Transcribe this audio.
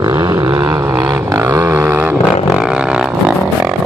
(no speech)